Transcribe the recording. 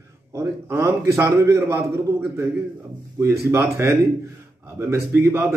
और आम किसान में भी अगर बात करो तो वो कहते हैं कि अब कोई ऐसी बात है नहीं, अब एमएसपी की बात।